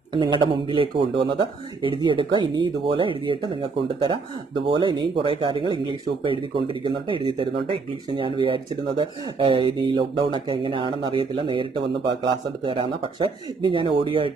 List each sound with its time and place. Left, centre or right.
0.1 s speech: centre